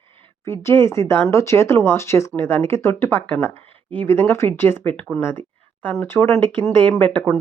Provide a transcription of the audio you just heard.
Fit చేసి దానిలో చేతులు వాష్ చేసుకునేదానికి తొట్టి పక్కన ఈ విధంగా ఫిట్ చేసి పెట్టుకున్నది. తను చూడండి కింద ఏం పెట్టకుండా.